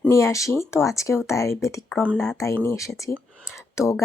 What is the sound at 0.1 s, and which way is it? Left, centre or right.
Speech, left.